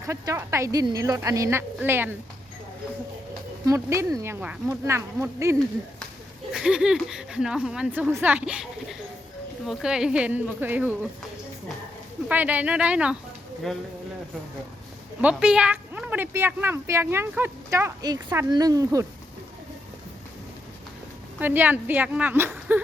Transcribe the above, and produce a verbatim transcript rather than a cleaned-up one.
เขาเจาะใต้ดินนี่รถอันนี้นะแลน มุดดินยังวะมุดน้ำมุดดิน น้องมันสงสัย บ่เคยเห็นบ่เคยหู ไปได้เนาะได้เนาะ บ่เปียก มันบ่ได้เปียกน้ำเปียกหยังเขาเจาะอีกสั้นหนึ่งผุด เพิ่นย่านเปียกน้ำ